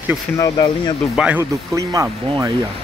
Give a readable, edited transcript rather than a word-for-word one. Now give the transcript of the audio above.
Aqui o final da linha do bairro do Clima Bom aí, ó.